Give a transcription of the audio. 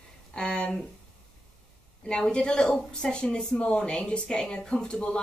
Now we did a little session this morning, just getting a comfortable